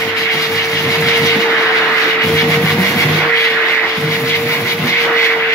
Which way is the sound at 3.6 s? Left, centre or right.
Left.